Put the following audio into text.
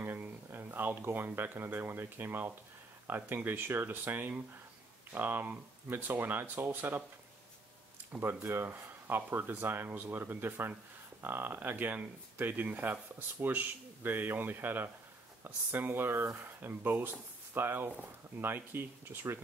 And outgoing back in the day when they came out. I think they share the same midsole and outsole setup, but the upper design was a little bit different. Again, they didn't have a swoosh. They only had a similar embossed style Nike just written.